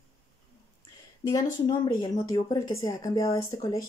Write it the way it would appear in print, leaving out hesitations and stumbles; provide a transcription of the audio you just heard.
Díganos su nombre y el motivo por el que se ha cambiado a este colegio.